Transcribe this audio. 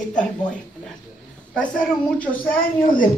Estas muestras. Pasaron muchos años.